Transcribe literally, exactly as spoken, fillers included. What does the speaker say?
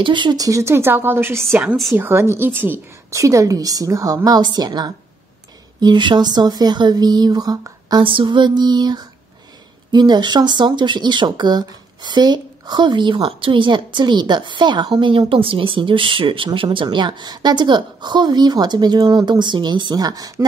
也就是其实最糟糕的是想起和你一起去的旅行和冒险了。Une chanson fait revivre un souvenir. Une chanson 就是一首歌，fait revivre，注意一下这里的 faire 后面用动词原形，就使什么什么怎么样。那这个 revivre 这边就用动词原形哈。那。